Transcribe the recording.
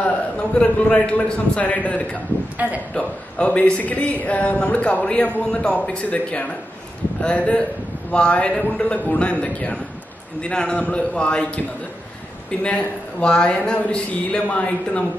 നമുക്ക് റെഗുലർ ആയിട്ടുള്ള ഒരു സംസാരമായിട്ട് എടുക്കാം കേട്ടോ. അപ്പോൾ ബേസിക്കലി നമ്മൾ കവർ ചെയ്യാൻ പോകുന്ന ടോപ്പിക്സ് ഇതൊക്കെയാണ്. അതായത് വായന കൊണ്ടുള്ള ഗുണം എന്തൊക്കെയാണ്, എന്തിനാണ് നമ്മൾ വായിക്കുന്നത്, പിന്നെ വായന ഒരു ശീലമായിട്ട് നമുക്ക്